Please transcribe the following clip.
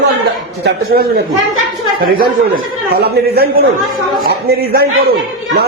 4টের সময় আসবেন আপনি? হ্যাঁ, আমি 4টের সময় আসবো। রিজাইন করে দেন তাহলে। আপনি রিজাইন করুন, আপনি রিজাইন করুন। না।